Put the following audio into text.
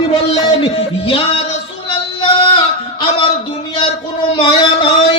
বললেন, ইয়া রাসূলুল্লাহ, আমার দুনিয়ার কোনো মায়া নাই।